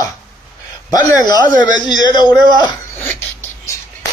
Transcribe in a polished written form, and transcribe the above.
ဘတ်နဲ့50ပဲရှိတယ်တော့ဟိုထဲမှာ။